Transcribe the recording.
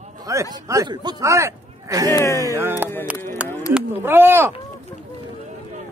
Аре, аре, аре! Няма нещо, няма нещо. Браво!